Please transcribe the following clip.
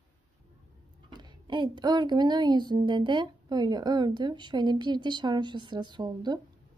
Evet, örgümün ön yüzünde de böyle ördüm. Şöyle bir diş haroşa sırası oldu.